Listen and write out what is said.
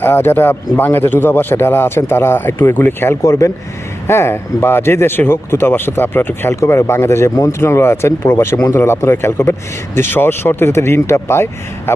যারা বাংলাদেশ দূতাবাসে যারা আছেন তারা একটু এগুলি খেয়াল করবেন, হ্যাঁ, বা যে দেশে হোক দূতাবাসে তো আপনারা একটু খেয়াল করবেন। আর বাংলাদেশের মন্ত্রণালয় আছেন, প্রবাসী মন্ত্রণালয়, আপনারা খেয়াল করবেন যে সহজ শর্তে যাতে ঋণটা পায়।